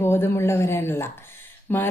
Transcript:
ബോധമുള്ളവരല്ല.